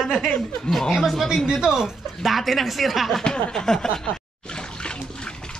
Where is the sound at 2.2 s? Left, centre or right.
Centre.